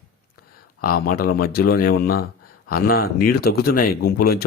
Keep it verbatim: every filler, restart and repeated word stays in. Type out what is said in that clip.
ఆ మాటల మధ్యలోనే ఉన్న అన్న నీళ్లు తగ్గుతున్నాయి గుంపులోంచి.